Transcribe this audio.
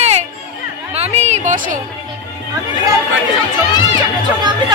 মামি বসো।